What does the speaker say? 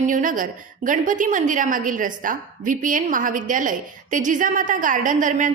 नगर, गणपती मंदिरामागील रस्ता, VPN महाविद्यालय ते जिजामाता गार्डन दरम्यान.